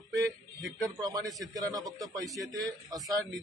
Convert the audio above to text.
रुपये हेक्टर प्रमाणे शेतकऱ्यांना फक्त पैसे येते असा.